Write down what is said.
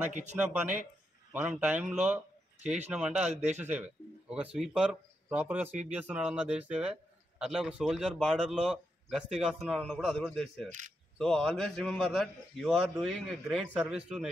మనకి ఇచ్చిన పని మనం టైంలో చేసినామంటే అది దేశ సేవే. ఒక స్వీపర్ ప్రాపర్గా స్వీప్ చేస్తున్నాడు అన్న దేశ సేవే. అట్లా ఒక సోల్జర్ బార్డర్లో గస్తీ కాస్తున్నాడు అన్న కూడా అది కూడా దేశ సేవే. So always remember that you are doing a great service to.